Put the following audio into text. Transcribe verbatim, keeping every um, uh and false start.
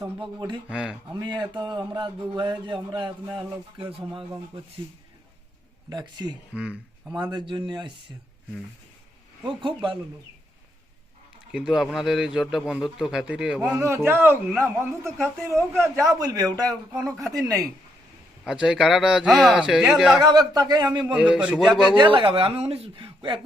সম্পর্ক বটি। হ্যাঁ। আমি এত আমরা দু ভাই যে আমরা এত লোককে সমাগম করছি, ডাকছি, হুম আমাদের জন্য আসছে। হুম ও খুব ভালো লোক। কিন্তু আপনাদের এই জোরটা বন্ধুত্ব খাতিরে এবং খুব- বন্ধু যা হোক না, বন্ধু তো খাতির হোক আর যা বলবে, ওটা কোনো খাতির নেই। আচ্ছা, এই কাড়াটা যে আছে হ্যাঁ, যে এইটা লাগাবে তাকে আমি বন্ধ করি, এ, সুবোধ বাবু- যাকে যে লাগাবে আমি উনিশ।